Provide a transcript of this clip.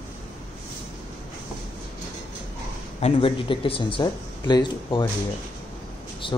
And wet detector sensor placed over here. So